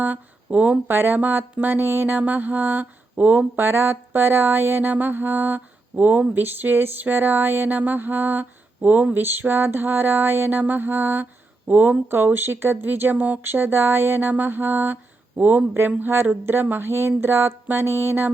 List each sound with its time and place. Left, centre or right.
0.0 s speech: right
0.9 s a sound: right
6.4 s mantra: right
13.4 s mantra: right
15.4 s a sound: right
16.2 s mantra: right